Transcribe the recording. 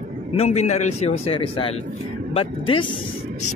Nung binaril si Jose Rizal. But this